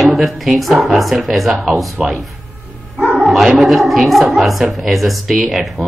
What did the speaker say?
Mother thinks of herself as a housewife. My mother thinks of herself as a stay at home.